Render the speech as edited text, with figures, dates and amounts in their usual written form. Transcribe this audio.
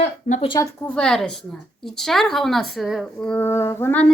На початку вересня. І черга у нас, вона не.